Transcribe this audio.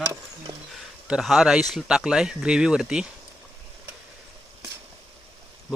तर हा राईस टाकलाय ग्रेव्हीवरती.